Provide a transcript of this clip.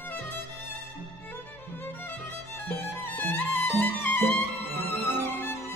(no speech)